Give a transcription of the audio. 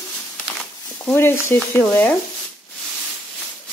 Куряче філе.